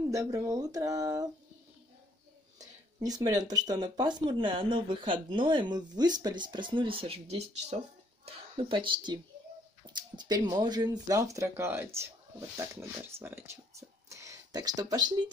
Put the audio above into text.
Доброго утра! Несмотря на то, что оно пасмурное, оно выходное, мы выспались, проснулись аж в 10 часов. Ну, почти. Теперь можем завтракать. Вот так надо разворачиваться. Так что пошлите.